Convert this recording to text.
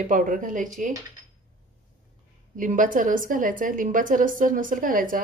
Powder घालायची, लिंबाचा रस घालायचा आहे. लिंबाचा रस जर नसेल घालायचा.